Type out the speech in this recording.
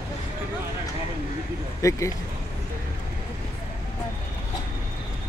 एक।